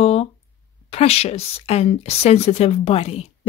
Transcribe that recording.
Precious and sensitive body.